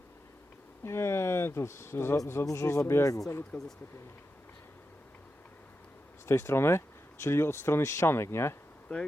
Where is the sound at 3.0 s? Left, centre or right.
Left.